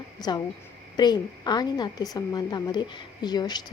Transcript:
जाऊ. प्रेम आणि नातेसंबंधामध्ये यश.